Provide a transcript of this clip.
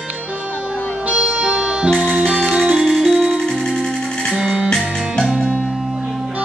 (no speech)